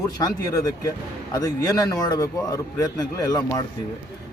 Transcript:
ಊರು ಶಾಂತಿ ಇರೋದಕ್ಕೆ ಅದಕ್ಕೆ ಏನೇನು ಮಾಡಬೇಕು ಅವ್ರ ಪ್ರಯತ್ನಗಳು ಎಲ್ಲ ಮಾಡ್ತೀವಿ.